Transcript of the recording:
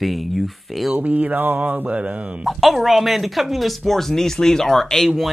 You feel me, dog? But overall, man, the Cuviller Sports knee sleeves are A1.